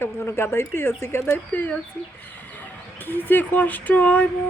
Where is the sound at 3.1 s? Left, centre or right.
Left.